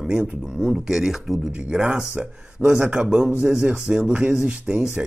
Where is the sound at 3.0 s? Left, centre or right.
Centre.